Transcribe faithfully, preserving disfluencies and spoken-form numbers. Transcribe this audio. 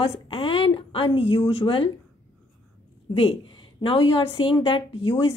An unusual way. Now you are seeing that U is